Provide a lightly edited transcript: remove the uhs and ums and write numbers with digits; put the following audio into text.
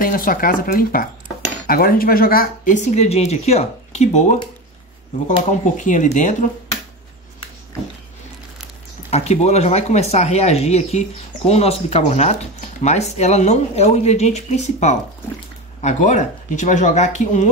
Aí na sua casa para limpar. Agora a gente vai jogar esse ingrediente aqui, ó, Qboa. Eu vou colocar um pouquinho ali dentro. A Qboa ela já vai começar a reagir aqui com o nosso bicarbonato, mas ela não é o ingrediente principal. Agora a gente vai jogar aqui um